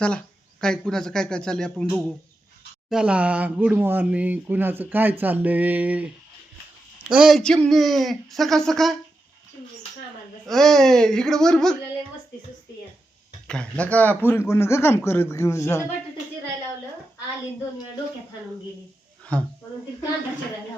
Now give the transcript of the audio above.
चला, काय कुणाचं काय काय चाललंय आपण बघू. चला, गुड मॉर्निंग. कुणाचं काय चाललंय? अय चिमणे, सकाळ सकाळ. अय, इकडे वर बघ. तिला लय मस्ती सुस्ती या. काय का पुरी कोण का काम करत घेऊन जा. तिला बटाटा चिरायला लावलं, आली दोन वेळा डोक्यात हाणून गेली. हा. म्हणून तिला कांदा चिरायला.